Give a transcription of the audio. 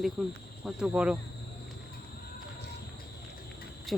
দেখুন কত বড়।